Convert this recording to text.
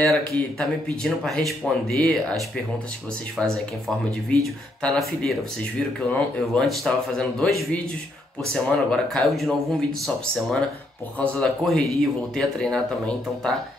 Galera que tá me pedindo para responder as perguntas que vocês fazem aqui em forma de vídeo, tá na fileira. Vocês viram que eu antes estava fazendo dois vídeos por semana, agora caiu de novo um vídeo só por semana por causa da correria, eu voltei a treinar também, então tá